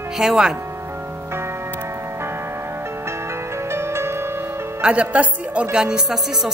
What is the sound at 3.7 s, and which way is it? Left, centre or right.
Music, right.